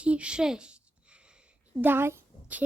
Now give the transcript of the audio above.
6. Dajcie.